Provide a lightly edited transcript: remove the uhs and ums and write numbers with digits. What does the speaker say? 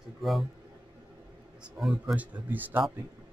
To grow. It's the only person that be stopping you.